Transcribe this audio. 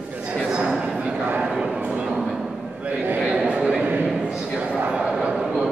Sia santificato il tuo nome, venga il tuo regno, sia fatta la tua